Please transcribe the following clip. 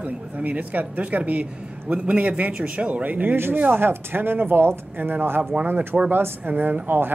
With? I mean, there's got to be, when they advance your show, right? Usually I'll have 10 in a vault, and then I'll have one on the tour bus, and then I'll